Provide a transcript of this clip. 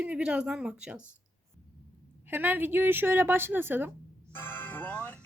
Şimdi birazdan bakacağız. Hemen videoyu şöyle başlatalım.